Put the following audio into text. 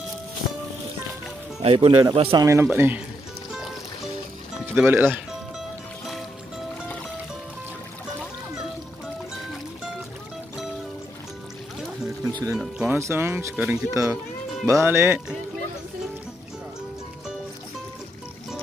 Air pun dah nak pasang ni, nampak ni. Kita baliklah. Air pun sudah nak pasang. Sekarang kita balik.